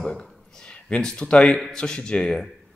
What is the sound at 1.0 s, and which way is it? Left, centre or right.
Speech, centre.